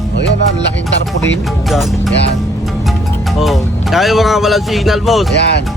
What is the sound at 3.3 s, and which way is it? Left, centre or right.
Speech, centre.